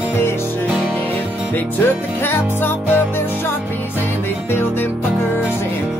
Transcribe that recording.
Michigan. They took the caps off of their Sharpies and they filled them fuckers in.